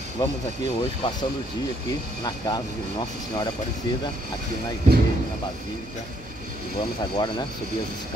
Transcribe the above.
Vamos aqui hoje, passando o dia aqui na casa de Nossa Senhora Aparecida, aqui na igreja, na Basílica. E vamos agora, né, subir as escadas.